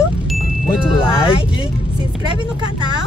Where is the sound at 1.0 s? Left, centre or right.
Centre.